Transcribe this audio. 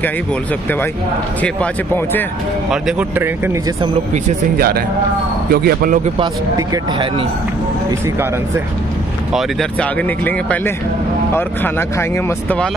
क्या ही बोल सकते भाई। 6:05 पहुँचे और देखो ट्रेन के नीचे से हम लोग पीछे से ही जा रहे हैं क्योंकि अपन लोग के पास टिकट है नहीं, इसी कारण से। और इधर से आगे निकलेंगे पहले और खाना खाएंगे मस्त वाला।